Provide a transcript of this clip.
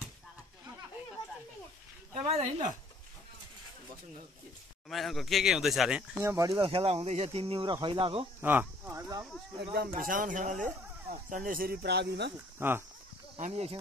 ए भाइ हिँड्न। के के हुँदैछ अरे यहाँ? भलिबल खेला हुँदैछ तिन र खैलाको एकदम भीषणसँगले चण्डेश्वरी प्राविमा। हामी एकछिन।